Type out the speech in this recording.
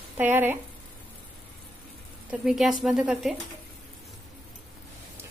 तयार आहे. तर मी गॅस बंद करते.